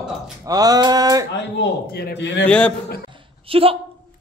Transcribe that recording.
아이. 아이고. DNF. DNF. 슈터.